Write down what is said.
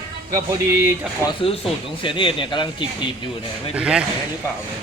ก็พอดีจะขอซื้อสูตรของเสียเนตรเนี่ยกำลังจีบๆอยู่เนี่ยไม่รู้จะขายให้หรือเปล่าเลย